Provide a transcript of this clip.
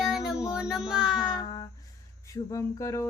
नमो नमः. शुभम करो.